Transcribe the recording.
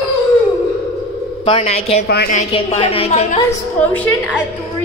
Fortnite kid, Fortnite kid, Fortnite kid. Among Us potion at 3.